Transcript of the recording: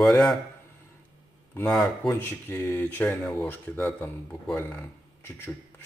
Говоря, на кончике чайной ложки, да, там буквально чуть-чуть.